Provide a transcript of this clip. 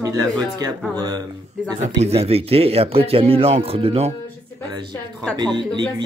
Mis de la vodka pour Pour désinfecter, et après tu as mis l'encre dedans. Voilà, j'ai trempé l'aiguille.